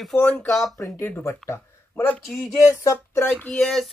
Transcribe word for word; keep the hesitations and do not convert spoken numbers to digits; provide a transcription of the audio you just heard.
Chiffon का printed दुपट्टा, मतलब चीजें सब तरह की है।